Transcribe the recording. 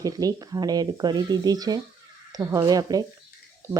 જેટલી ખાંડ એડ કરી દીધી છે. તો હવે આપણે